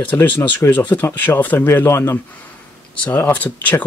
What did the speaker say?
You have to loosen those screws off, lift them up the shaft and realign them. So I have to check